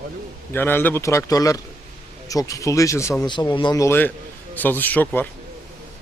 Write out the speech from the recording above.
Genelde bu traktörler çok tutulduğu için sanırsam ondan dolayı satış çok var.